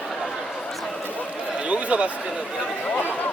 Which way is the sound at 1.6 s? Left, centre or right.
Right.